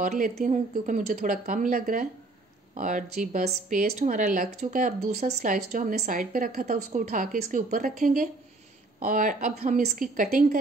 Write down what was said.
और लेती हूँ क्योंकि मुझे थोड़ा कम लग रहा है। और जी बस पेस्ट हमारा लग चुका है। अब दूसरा स्लाइस जो हमने साइड पे रखा था उसको उठा के इसके ऊपर रखेंगे और अब हम इसकी कटिंग।